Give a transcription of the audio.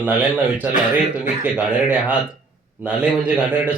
नाल्यांना विचारलं, अरे तुम्ही इतके घाणेरडे आहात, नाले म्हणजे घाणेरडे.